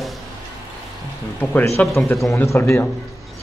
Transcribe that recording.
Pourquoi ledge trap tant que t'as ton neutral B, hein?